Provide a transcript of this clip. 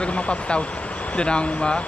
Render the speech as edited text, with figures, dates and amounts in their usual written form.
Mga paps, south. Doon ang